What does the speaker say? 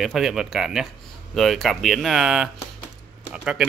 Phát hiện vật cản nhé. Rồi cảm biến các cái.